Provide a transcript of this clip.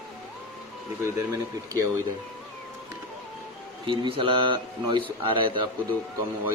देखो इधर मैंने फिट किया हुआ इधर, फिर भी साला नॉइस आ रहा है तो आपको तो कम वॉइस।